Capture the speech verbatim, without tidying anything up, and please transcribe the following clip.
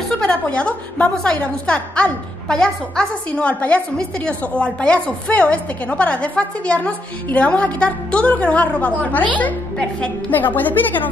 Súper apoyado, vamos a ir a buscar al payaso asesino, al payaso misterioso o al payaso feo este que no para de fastidiarnos y le vamos a quitar todo lo que nos ha robado. ¿Te Por mí, parece? Perfecto. Venga, pues despide que nos